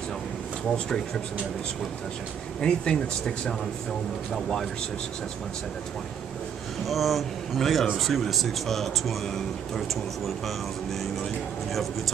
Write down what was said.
Zone, 12 straight trips in there, they scored a touchdown. Anything that sticks out on film about why you're so successful inside that 20? I mean, they got a receiver that's 6'5", 230, 240 pounds, and then, you know, when you have a good